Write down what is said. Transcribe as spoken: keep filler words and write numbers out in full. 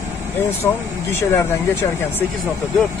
En son gişelerden geçerken sekiz nokta dört.